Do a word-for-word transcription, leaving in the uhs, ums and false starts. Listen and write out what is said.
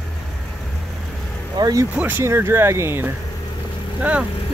Are you pushing or dragging? No.